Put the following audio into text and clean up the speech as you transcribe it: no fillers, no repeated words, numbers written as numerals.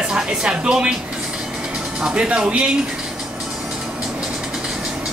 Ese abdomen, apriétalo bien.